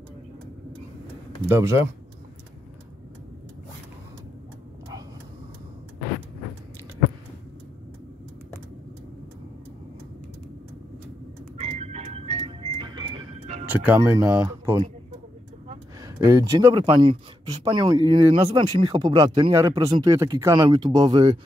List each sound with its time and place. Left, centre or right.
1.4 s speech: centre
11.5 s music: right
13.7 s speech: centre